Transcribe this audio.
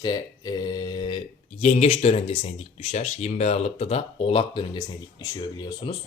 İşte Yengeç dönencesine dik düşer. 21 Aralık'ta da Oğlak dönencesine dik düşüyor biliyorsunuz.